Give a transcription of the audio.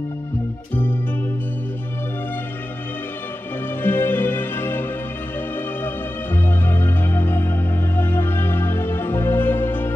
(no speech)